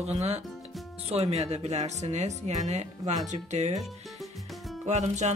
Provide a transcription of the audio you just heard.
Qabığını soymaya da bilərsiniz, yəni vacib deyil. Badımcanı.